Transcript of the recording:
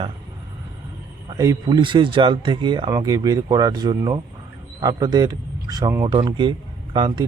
এই পুলিশের জাল থেকে আমাকে বের করার জন্য আপনাদের সংগঠনকে, ক্রান্তি।